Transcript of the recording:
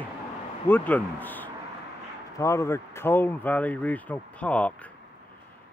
Woodlands, part of the Colne Valley Regional Park.